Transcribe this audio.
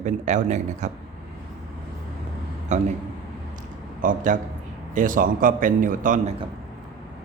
เป็น L1 นะครับ L1 ออกจาก A2 ก็เป็น neutral นะครับ